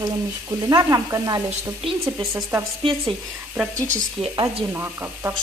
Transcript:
Своем кулинарном канале, что в принципе состав специй практически одинаков. Так.